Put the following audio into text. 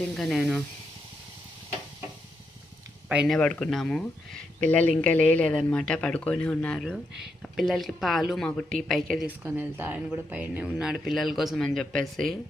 ఇంకా నేను పైనే పడుకున్నాము. పిల్లలు ఇంకా లేలేదన్నమాట, పడుకొని ఉన్నారు. పిల్లలకి పాలు, మాకు టీ పైకే తీసుకొని వెళ్తా. ఆయన కూడా పైనే ఉన్నాడు పిల్లల కోసం అని చెప్పేసి.